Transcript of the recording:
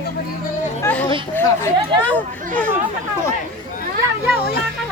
เยี่ยวเยี่ยว